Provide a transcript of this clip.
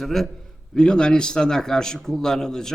Yunanistan'a karşı kullanılacak.